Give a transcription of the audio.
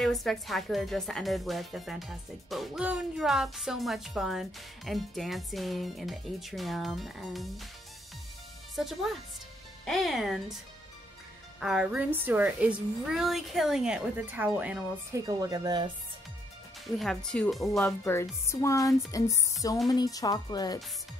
It was spectacular, just ended with the fantastic balloon drop, so much fun, and dancing in the atrium, and such a blast. And our room store is really killing it with the towel animals. Take a look at this. We have two lovebird swans and so many chocolates.